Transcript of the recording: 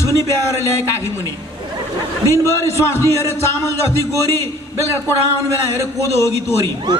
सुनि बिहा गरेर ल्याए काखी मुनि। दिनभरि स्वास्नी हेऱ्यो चामल जति गोरी, बेलुका कोठा आउने बेला हेऱ्यो कोदो हो कि तोरी।